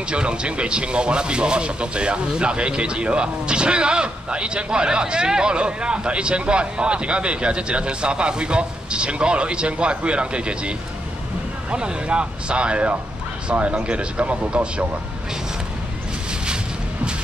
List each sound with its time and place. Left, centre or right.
0.1 s speech: right
11.7 s speech: right